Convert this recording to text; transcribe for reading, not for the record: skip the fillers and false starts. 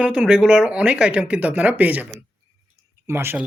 নতুন রেগুলার অনেক আইটেম কিন্তু আপনারা পেয়ে যাবেন মাশাআল্লাহ।